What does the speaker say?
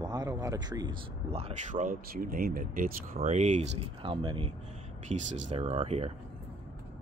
A lot of trees, a lot of shrubs, you name it. It's crazy how many pieces there are here.